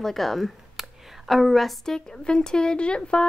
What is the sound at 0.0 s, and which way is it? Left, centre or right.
A woman's voice, centre.